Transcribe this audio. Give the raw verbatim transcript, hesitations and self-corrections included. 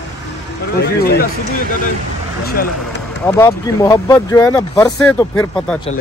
खुशी हुई। अब आपकी मोहब्बत जो है ना बरसे तो फिर पता चले।